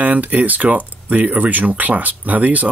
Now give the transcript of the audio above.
And it's got the original clasp. Now these